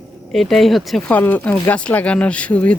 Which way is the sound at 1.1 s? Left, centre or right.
Centre.